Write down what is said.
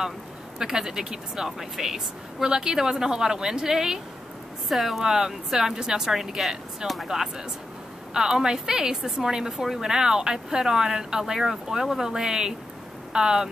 Because it did keep the snow off my face. We're lucky there wasn't a whole lot of wind today, so I'm just now starting to get snow on my glasses. On my face this morning before we went out, I put on a layer of Oil of Olay.